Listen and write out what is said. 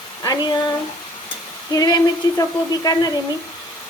आणि हिरव्या मिरचीचा कोबी करणार आहे मी.